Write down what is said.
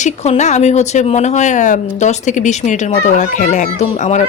বেশিক্ষণ না, আমি হচ্ছে মনে হয় 10 থেকে 20 মিনিটের মতো ওরা খেলে। একদম আমার।